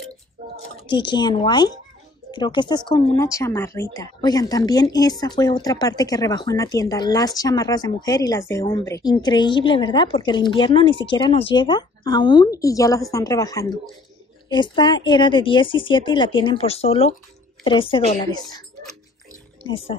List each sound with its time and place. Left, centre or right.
0.7 s a woman's voice: centre